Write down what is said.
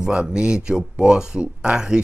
Eu posso